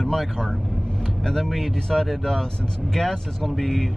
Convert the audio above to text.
In my car. And then we decided since gas is going to be